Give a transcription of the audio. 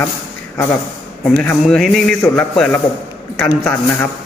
เอาแบบผมจะทำมือให้นิ่งที่สุดแล้วเปิดระบบกันสั่นนะครับ